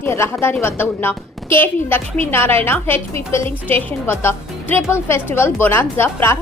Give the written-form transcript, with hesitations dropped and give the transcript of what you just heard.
రహదారి వద్ద ఉన్న KV Lakshminarayana HP filling station వద్ద triple festival bonanza.